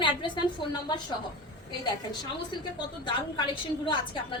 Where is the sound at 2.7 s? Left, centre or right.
Left.